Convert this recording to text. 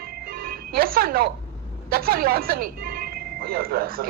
Yes or no? That's all you answer me. Why you have to answer?